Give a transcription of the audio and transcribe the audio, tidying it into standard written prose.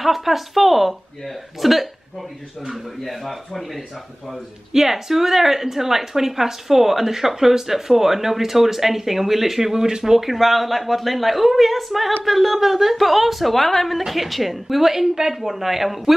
4:30. Yeah. Well, so that probably just under, but yeah, about 20 minutes after closing. Yeah, so we were there until like 20 past 4 and the shop closed at 4 and nobody told us anything, and we were just walking around like waddling like, oh yes, might have a little bit of this. But also, while I'm in the kitchen, we were in bed one night and we